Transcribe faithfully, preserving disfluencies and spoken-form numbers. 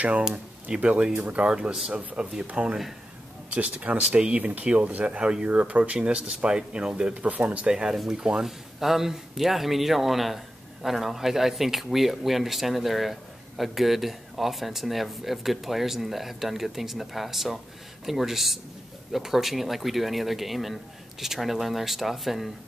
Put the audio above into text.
Shown the ability, regardless of, of the opponent, just to kind of stay even keeled. Is that how you're approaching this, despite you know the, the performance they had in week one? Um, yeah, I mean, you don't want to. I don't know. I, I think we we understand that they're a, a good offense and they have, have good players and that have done good things in the past. So I think we're just approaching it like we do any other game and just trying to learn their stuff and.